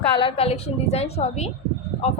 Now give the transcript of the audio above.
Colour, collection, design সবই।